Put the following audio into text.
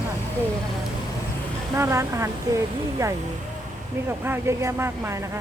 อาหารเจนะคะ หน้าร้านอาหารเจที่ใหญ่ มีกับข้าวเยอะแยะมากมายนะคะ